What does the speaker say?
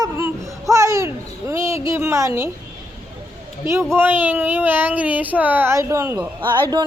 Why me give money? You going, you angry, so I don't go. I don't.